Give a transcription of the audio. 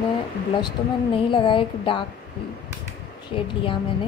मैं ब्लश तो मैंने नहीं लगाया, एक डार्क शेड लिया मैंने।